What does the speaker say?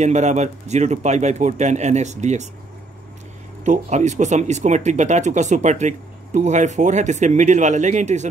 N बराबर 0 to pi by 4 tan n x dx। तो अब इसको मैं ट्रिक बता चुका, सुपर ट्रिक, 2 है 4 है तो इसके मिडिल वाला लेंगे इंटीग्रेशन।